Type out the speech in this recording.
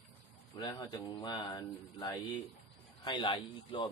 แล้วเราจึงมาไหล ให้ไหลอีกรอบ